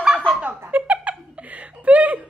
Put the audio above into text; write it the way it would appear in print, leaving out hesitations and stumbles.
No se toca.